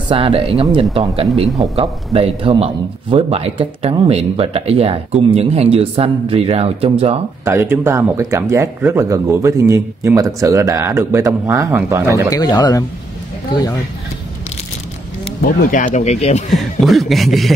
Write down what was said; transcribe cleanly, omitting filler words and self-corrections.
Xa để ngắm nhìn toàn cảnh biển Hồ Cốc đầy thơ mộng với bãi cát trắng mịn và trải dài cùng những hàng dừa xanh rì rào trong gió, tạo cho chúng ta một cái cảm giác rất là gần gũi với thiên nhiên, nhưng mà thật sự là đã được bê tông hóa hoàn toàn rồi. Kéo cái vỏ lên em, kéo cái vỏ lên. 40k trong cây kem. 40.000 cây.